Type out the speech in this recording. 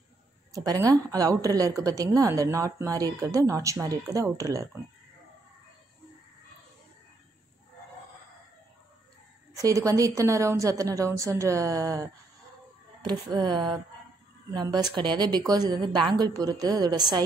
பாருங்கள், அது அவுட்டரில் இருக்குது பார்த்தீங்களா, அந்த நாட் மாதிரி இருக்கிறது, நாட்ச் மாதிரி இருக்கிறது அவுட்டரில் இருக்கணும். ஸோ இதுக்கு வந்து இத்தனை ரவுண்ட்ஸ் அத்தனை ரவுண்ட்ஸுன்ற நம்பர்ஸ் கிடையாது. Because இது வந்து பேங்கிள் பொறுத்து அதோட.